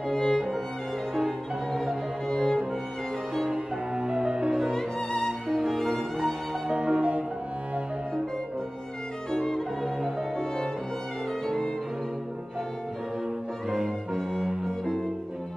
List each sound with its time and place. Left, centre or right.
0.1 s music: centre
2.2 s music: centre
3.5 s music: right
4.7 s music: centre
6.7 s music: right
9.3 s violin: centre
11.4 s violin: centre
13.7 s music: centre